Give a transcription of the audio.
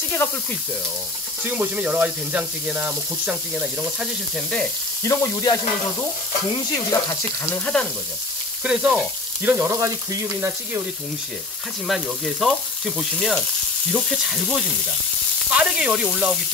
찌개가 끓고 있어요. 지금 보시면 여러 가지 된장찌개나 뭐 고추장찌개나 이런 거 찾으실 텐데 이런 거 요리하시면서도 동시에 요리가 같이 가능하다는 거죠. 그래서 이런 여러 가지 구이 요리나 찌개 요리 동시에 하지만 여기에서 지금 보시면 이렇게 잘 구워집니다. 빠르게 열이 올라오기